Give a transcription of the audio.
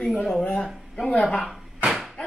邊嗰度咧，咁佢又拍。